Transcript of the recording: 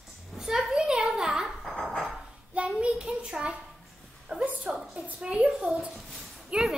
So if you nail that, then we can try a wrist hold. It's where you hold your